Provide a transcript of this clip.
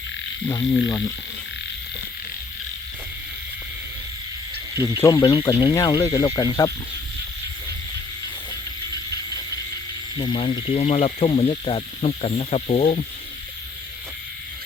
หลังนี้หล่อน ลุ่นชมไปน้ำกันยาวๆเลยกันแล้วกันครับ ประมาณก็ถือว่ามารับชมบรรยากาศน้ำกันนะครับผม